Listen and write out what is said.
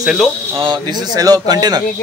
Cello, this is cello container.